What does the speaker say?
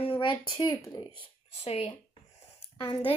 red, 2 blues. So yeah. And then